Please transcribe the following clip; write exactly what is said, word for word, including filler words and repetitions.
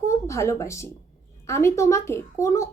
খুব ভালোবাসি। আমি তোমাকে কোনো।